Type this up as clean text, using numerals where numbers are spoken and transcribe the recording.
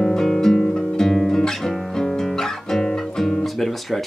It's a bit of a stretch.